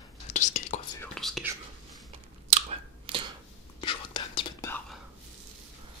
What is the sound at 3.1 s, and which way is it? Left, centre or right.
Finger snapping, centre.